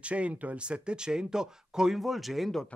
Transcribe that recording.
Seicento e il Settecento, coinvolgendo tra